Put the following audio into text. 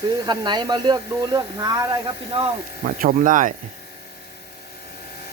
ซื้อคันไหนมาเลือกดูเลือกหาได้ครับพี่น้อง มาชมได้